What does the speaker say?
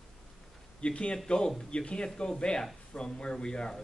You can't go back from where we are.